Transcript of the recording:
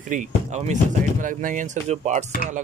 Free. अब हम इसे साइड में रख देंगे, इसके जो पार्ट्स हैं अलग।